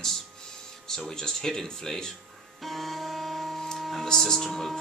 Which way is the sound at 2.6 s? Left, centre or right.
Centre.